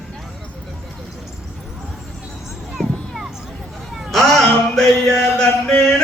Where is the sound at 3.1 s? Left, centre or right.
Centre.